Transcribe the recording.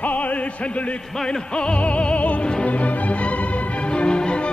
Falschen Glück mein Haupt.